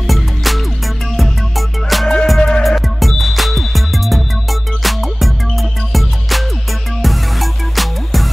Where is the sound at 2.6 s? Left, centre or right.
Centre.